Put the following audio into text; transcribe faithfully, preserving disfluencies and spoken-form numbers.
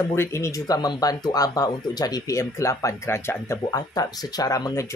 Murid ini juga membantu Abah untuk jadi P M kelapan Kerajaan Tebuk Atap secara mengejut.